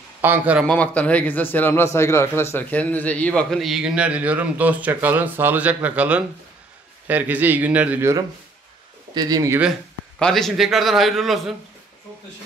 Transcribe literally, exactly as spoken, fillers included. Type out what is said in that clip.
Ankara Mamak'tan herkese selamlar, saygılar arkadaşlar. Kendinize iyi bakın, iyi günler diliyorum. Dostça kalın, sağlıcakla kalın. Herkese iyi günler diliyorum. Dediğim gibi. Kardeşim tekrardan hayırlı olsun. Çok teşekkür.